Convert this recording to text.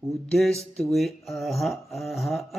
û dest wê aha aha.